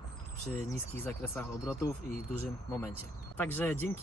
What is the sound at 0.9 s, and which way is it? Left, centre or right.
Speech, centre.